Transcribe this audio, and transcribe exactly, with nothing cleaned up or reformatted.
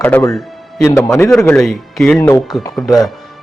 கடவுள் இந்த மனிதர்களை கீழ்நோக்குகின்ற.